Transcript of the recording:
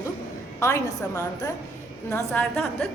Olup aynı zamanda nazardan da.